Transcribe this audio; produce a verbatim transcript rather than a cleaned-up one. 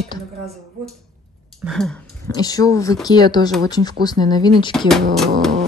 Еще в Икеа тоже очень вкусные новиночки.